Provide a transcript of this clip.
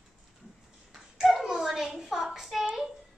Good morning, Foxy.